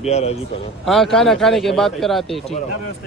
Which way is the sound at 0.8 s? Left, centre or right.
Centre.